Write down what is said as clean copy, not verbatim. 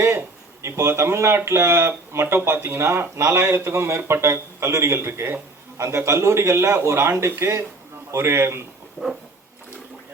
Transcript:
இப்போ தமிழ்நாட்டில் மட்டும் பார்த்தீங்கன்னா 4000க்கும் மேற்பட்ட கல்லூரிகள் இருக்குது. அந்த கல்லூரிகளில் ஒரு ஆண்டுக்கு ஒரு